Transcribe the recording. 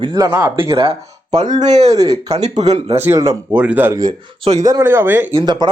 வில்லனா அப்படிங்கிற பல்வேறு கணிப்புகள் ரசிகர்களிடம் ஓடிட்டு தான் இருக்குது. ஸோ இதன் விளைவாகவே இந்த படம்.